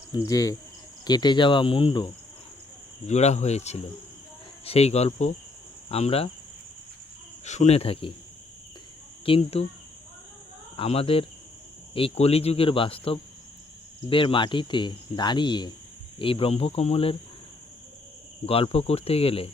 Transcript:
যে কেটে যাওয়া মুন্ড জোড়া হয়েছিল, সেই গল্প আমরা শুনে থাকি। কিন্তু আমাদের এই কলিযুগের বাস্তবের মাটিতে দাঁড়িয়ে এই ব্রহ্মকমলের গল্প করতে গেলে।